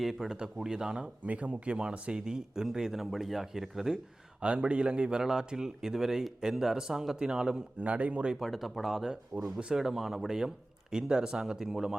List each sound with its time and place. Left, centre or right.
0.0 s speech: centre
1.3 s speech: right; by 4.0 s centre
4.4 s speech: right
7.8 s a man's voice: right
8.4 s speech: centre
9.3 s speech: centre